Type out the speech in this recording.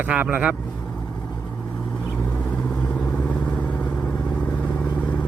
คามแล้วครับ